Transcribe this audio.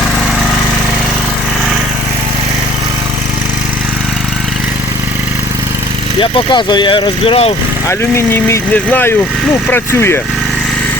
Я показував, я розбирав, алюміній, мідь не знаю, ну, працює.